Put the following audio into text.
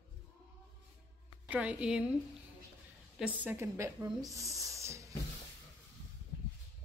Try in the second bedrooms.